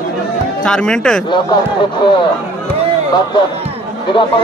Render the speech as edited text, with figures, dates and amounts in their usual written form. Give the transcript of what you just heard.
4 minute.